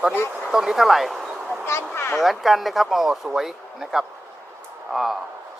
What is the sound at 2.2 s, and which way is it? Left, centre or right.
Speech, centre.